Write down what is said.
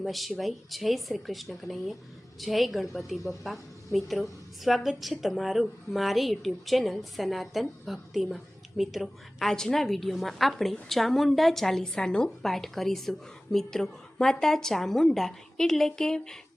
નમઃ શિવાય, જય શ્રી કૃષ્ણ કનૈયા, જય ગણપતિ બપ્પા. મિત્રો, સ્વાગત છે તમારું મારી યુટ્યુબ ચેનલ સનાતન ભક્તિમાં. મિત્રો, આજના વિડીયોમાં આપણે ચામુંડા ચાલીસાનો પાઠ કરીશું. મિત્રો, માતા ચામુંડા એટલે કે